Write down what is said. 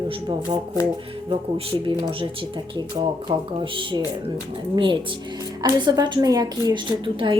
Bo wokół siebie możecie takiego kogoś mieć. Ale zobaczmy, jakie jeszcze tutaj